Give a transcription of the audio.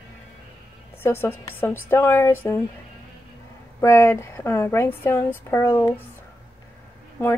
So some stars and red rhinestones, pearls, more.